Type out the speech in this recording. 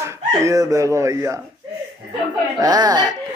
ये देखो भैया।